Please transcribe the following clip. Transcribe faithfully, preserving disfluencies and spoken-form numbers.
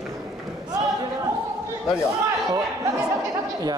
何が？お、いや。